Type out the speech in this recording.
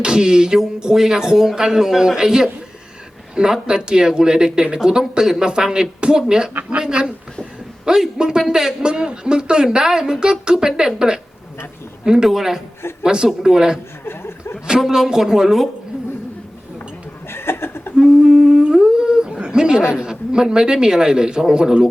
ขี่ยุงคุยกับโครงกันโหลกไอ้เหี้ย นอตตาเจียกูเลยเด็กๆเนี่ยกูต้องตื่นมาฟังไอ้พวกเนี้ย ไม่งั้น เฮ้ยมึงเป็นเด็กมึงตื่นได้มึงก็คือเป็นเด็กไปแหละ มึงดูอะไรวันศุกร์ดูอะไร ชมรมขนหัวลุก ไม่มีอะไรเลยครับมันไม่ได้มีอะไรเลยชมรมขนหัวลุก